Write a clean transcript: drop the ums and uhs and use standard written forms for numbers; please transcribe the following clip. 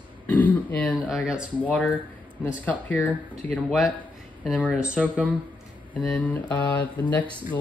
And I got some water in this cup here to get them wet, and then we're gonna soak them. And then the